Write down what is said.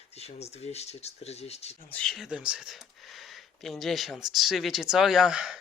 1240, 753. Wiecie co? Ja